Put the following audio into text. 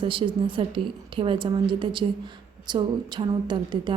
शिजण्यासाठी ठेवायचा, म्हणजे त्याची चव छान उतरते. त्या.